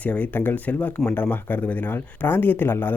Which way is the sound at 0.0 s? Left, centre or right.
Left.